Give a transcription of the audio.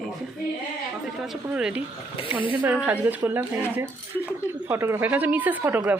দেখতে পাচ্ছ পুরো রেডি। অনেকদিন পর সাজগোজ করলাম। এই যে ফটোগ্রাফার, এটা হচ্ছে মিসেস ফটোগ্রাফার।